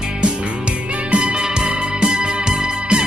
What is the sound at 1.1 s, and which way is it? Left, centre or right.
Music, right.